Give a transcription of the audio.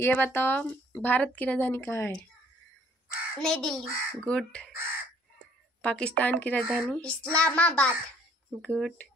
ये बताओ, भारत की राजधानी कहाँ है? नई दिल्ली। गुड। पाकिस्तान की राजधानी? इस्लामाबाद। गुड।